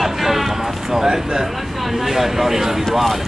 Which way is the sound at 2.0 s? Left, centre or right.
Centre.